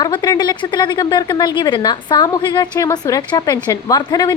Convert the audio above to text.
62 ലക്ഷത്തിലധികം പേർക്ക് നൽകി വരുന്ന സാമൂഹിക ക്ഷേമ സുരക്ഷാ പെൻഷൻ വർധനവിന്.